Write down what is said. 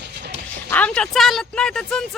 आमच्या चालत नाही तर चुनचुन.